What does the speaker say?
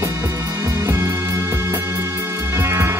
(no speech)